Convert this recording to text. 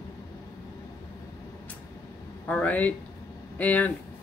All right, and